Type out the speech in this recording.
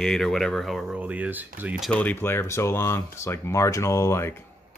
Or whatever, however old he is. He was a utility player for so long. It's like marginal, like.